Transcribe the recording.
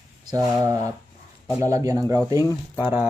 Sa paglalagyan ng grouting para